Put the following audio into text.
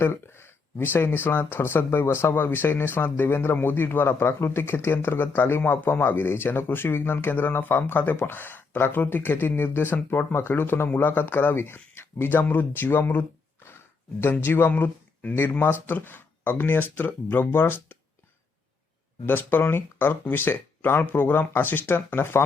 પટેલ, વિષય નિષ્ણાત હર્ષદભાઈ વસાવા, વિષય નિષ્ણાત દેવેન્દ્ર મોદી દ્વારા પ્રાકૃતિક ખેતી અંતર્ગત તાલીમો આપવામાં આવી રહી છે. અને કૃષિ વિજ્ઞાન કેન્દ્રના ફાર્મ ખાતે પણ પ્રાકૃતિક ખેતી નિર્દેશન પ્લોટમાં ખેડૂતોને મુલાકાત કરાવી બીજામૃત, જીવામૃત, ધનજીવામૃત, નિર્માસ્ત્ર, અગ્નિઅસ્ત્ર, બ્રહ્માસ્ત્ર, દસપર્ણી અર્ક વિશે પ્રાણ પ્રોગ્રામ આસિસ્ટન્ટ અને ફાર્મ.